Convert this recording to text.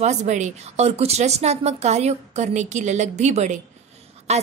बढ़े और कुछ रचनात्मक कार्य करने की ललक भी बढ़े। आज।